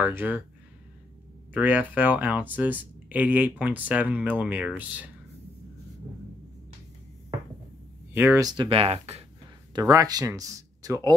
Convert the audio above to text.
Charger, 3FL ounces, 88.7 millimeters. Here is the back. Directions to